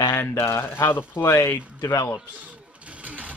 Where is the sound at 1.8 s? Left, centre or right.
Left.